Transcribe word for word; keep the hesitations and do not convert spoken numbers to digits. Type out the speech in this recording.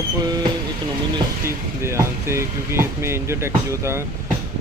Economy के लिहाज से, क्योंकि इसमें इंजन टैक्स जो था।